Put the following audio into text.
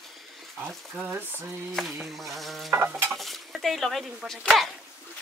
आकाशैमा। त्यही लगाइदिनुपर्छ क्या।